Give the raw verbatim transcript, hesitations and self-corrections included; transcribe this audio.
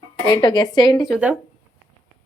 ఏంటో గెస్ చేయండి చూద్దాం.